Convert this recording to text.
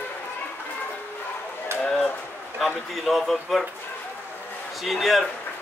Committee November, Senior.